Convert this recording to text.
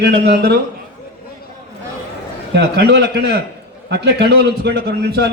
అందరూ కండువాలు అక్కడే అట్లే కండువాలు ఉంచుకోండి ఒక 2 నిమిషాలు.